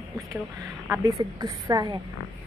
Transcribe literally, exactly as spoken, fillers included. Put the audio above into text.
उसको अभी से गुस्सा है।